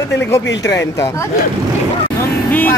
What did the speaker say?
Delle copie il 30. Non.